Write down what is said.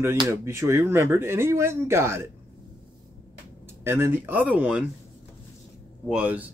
To, you know, be sure he remembered, and he went and got it. And then the other one was